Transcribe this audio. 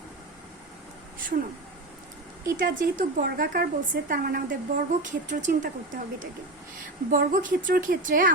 শোনো, এটা যেহেতু বর্গাকার বলছে, তার মানে আমাদের বর্গক্ষেত্র চিন্তা করতে হবে এটাকে। বর্গক্ষেত্রের ক্ষেত্রে।